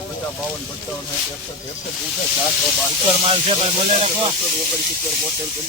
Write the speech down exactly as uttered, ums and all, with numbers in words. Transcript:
પચાસ, બાવન, પંચાવન, સાઠ, એકસઠ, એકસઠ રૂપિયા ચાર છ બાર. ઉપર માલ છે ભાઈ, બોલે રાખો. ઓગણસિત્તેર, બોતેર.